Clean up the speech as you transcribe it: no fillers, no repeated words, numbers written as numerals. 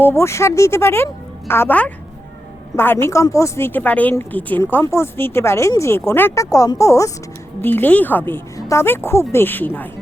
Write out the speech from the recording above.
গোবর সার দিতে পারেন, আবার ভার্মি কম্পোস্ট দিতে পারেন, কিচেন কম্পোস্ট দিতে পারেন, যে কোনো একটা কম্পোস্ট দিলেই হবে, তবে খুব বেশি নয়।